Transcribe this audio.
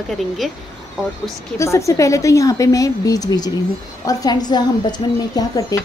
करेंगे और उसके तो सबसे पहले तो यहाँ पे मैं बीज बीज रही हूँ। और फ्रेंड्स, हम बचपन में क्या करते